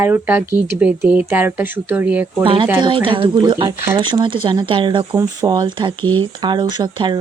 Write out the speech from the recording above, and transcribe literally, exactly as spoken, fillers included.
তেরোটা গিট বেঁধে, তেরোটা সুতো ইয়ে করে বানাতে হয় তেরোখানা ধাগাগুলো। আর খাওয়ার সময় তো জানো তেরো রকম ফল থাকে, আরও সব তেরো।